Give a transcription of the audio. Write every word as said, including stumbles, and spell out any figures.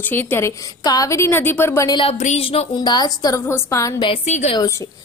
છે, ત્યારે કાવેરી નદી પર બનેલા બ્રિજનો ઉંડાચ તરફનો સ્પાન બેસી ગયો છે.